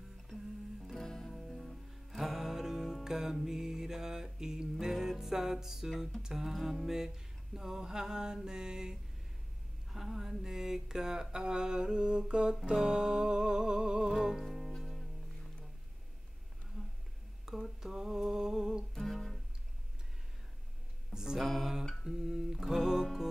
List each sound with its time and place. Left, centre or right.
0.3 s music: centre
2.0 s music: centre
7.5 s humming: centre
9.9 s humming: centre
10.4 s a sound: centre
14.4 s music: centre
17.5 s humming: centre
18.9 s music: centre
21.1 s music: centre
21.4 s music: centre
22.0 s humming: centre